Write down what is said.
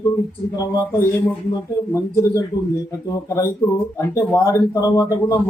ఇచ్చిన తర్వాత ఏమవుతుందంటే మంచి రిజల్ట్ ఉంది. ప్రతి ఒక్క రైతు అంటే వాడిన తర్వాత కూడా.